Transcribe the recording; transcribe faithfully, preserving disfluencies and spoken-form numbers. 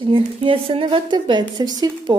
Ні, це не в А Т Б, це в Сільпо.